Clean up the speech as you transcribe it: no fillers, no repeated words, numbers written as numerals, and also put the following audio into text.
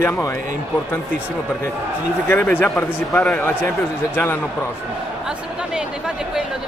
È importantissimo perché significherebbe già partecipare alla Champions già l'anno prossimo. Assolutamente, infatti è quello.